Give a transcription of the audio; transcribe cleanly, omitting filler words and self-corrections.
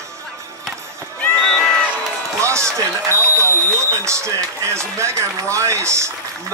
Busting out the whooping stick as Megan Rice.